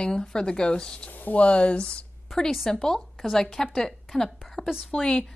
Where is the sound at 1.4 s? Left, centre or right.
Left.